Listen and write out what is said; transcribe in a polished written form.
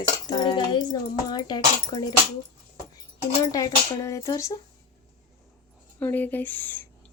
ನೋಡಿ ಗೈಸ್, ನಮ್ಮಮ್ಮ ಟ್ಯಾಟು ಹಾಕ್ಕೊಂಡಿರೋದು. ಇನ್ನೊಂದು ಟ್ಯಾಟು ಹಾಕೊಂಡವ್ರೆ, ತೋರಿಸು. ನೋಡಿ ಗೈಸ್.